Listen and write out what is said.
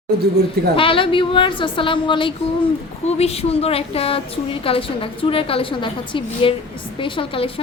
দুপুর থেকে। Hello viewers, আসসালামু আলাইকুম। খুবই সুন্দর একটা চুড়ির কালেকশন, চুড়ের কালেকশন দেখাচ্ছি, বিয়ের স্পেশাল কালেকশন।